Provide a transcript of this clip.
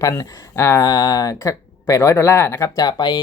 800 ดอลลาร์นะครับจะไป